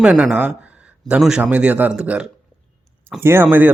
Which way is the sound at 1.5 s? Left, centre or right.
Right.